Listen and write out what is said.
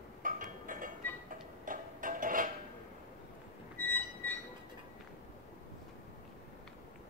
(no speech)